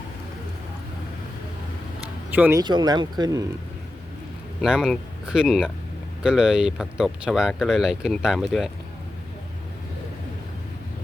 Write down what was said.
ช่วงนี้ช่วงน้ำขึ้น น้ำมันขึ้นอ่ะ ก็เลยผักตบชวาก็เลยไหลขึ้นตามไปด้วย